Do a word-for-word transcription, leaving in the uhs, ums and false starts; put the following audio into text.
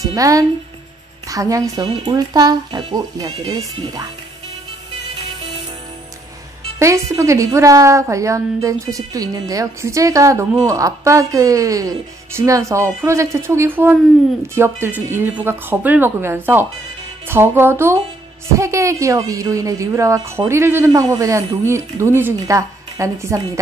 지만 방향성은 옳다라고 이야기를 했습니다. 페이스북의 리브라 관련된 소식도 있는데요. 규제가 너무 압박을 주면서 프로젝트 초기 후원 기업들 중 일부가 겁을 먹으면서 적어도 세 개의 기업이 이로 인해 리브라와 거리를 두는 방법에 대한 논의, 논의 중이다 라는 기사입니다.